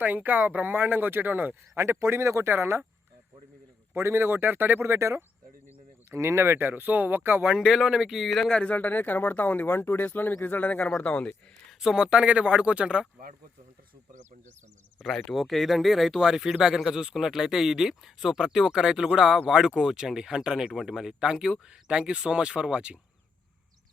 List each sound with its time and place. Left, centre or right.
0.0 s speech: right
1.7 s speech: right
2.5 s speech: right
3.9 s speech: right
4.8 s speech: right
7.5 s speech: centre
8.4 s speech: centre
8.7 s speech: left
11.7 s a sound: centre
11.9 s speech: right
15.2 s speech: centre